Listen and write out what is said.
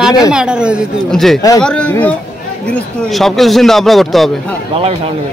জি, সবকিছু চিন্তা ভাবনা করতে হবে।